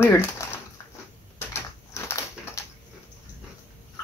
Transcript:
Weird.